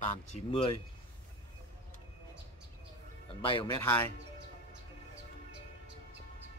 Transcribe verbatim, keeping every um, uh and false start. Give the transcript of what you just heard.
Tàn chín mươi, tàn bay một mét hai.